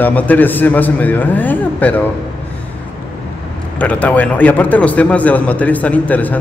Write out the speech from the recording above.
La materia sí se me hace medio, pero está bueno. Y aparte los temas de las materias están interesantes.